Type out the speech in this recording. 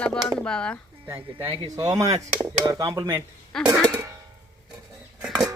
బాగుంది బావా. Thank you, thank you so much your compliment.